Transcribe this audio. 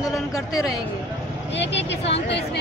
आंदोलन करते रहेंगे। एक एक किसान को इसमें।